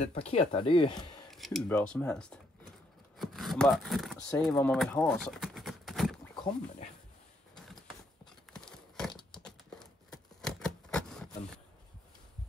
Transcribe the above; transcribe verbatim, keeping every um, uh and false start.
Ett paket här, det är ju hur bra som helst. Man bara säger vad man vill ha så kommer det.